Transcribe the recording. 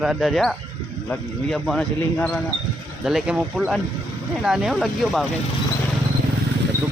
Rada dia. Lagi uyab mo na silingar nga. Dali kay mo pulan. Ay nani lagyo ba kay.